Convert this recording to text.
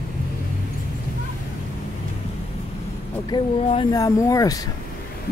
Okay, we're on Morris.